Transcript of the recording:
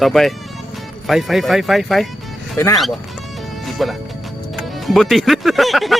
ต่อไป ไฟไฟไฟไฟไฟ ไปหน้าบ่ ติดบ่ล่ะ บ่ติด